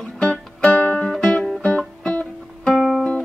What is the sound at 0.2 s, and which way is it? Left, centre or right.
Music, left.